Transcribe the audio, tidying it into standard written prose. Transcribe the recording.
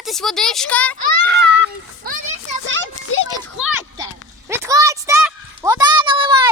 Водичка. Всі відходьте! Відходьте! Вода наливає!